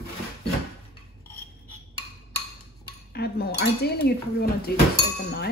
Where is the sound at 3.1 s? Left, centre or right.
Left.